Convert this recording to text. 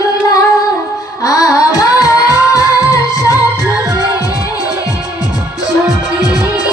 আমার স্বপ্ন যে সত্যি।